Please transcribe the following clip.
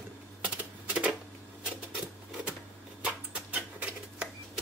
(no speech)